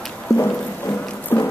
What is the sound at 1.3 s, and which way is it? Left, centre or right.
Music, left.